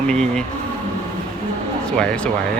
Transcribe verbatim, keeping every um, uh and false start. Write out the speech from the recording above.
มี สวยสวย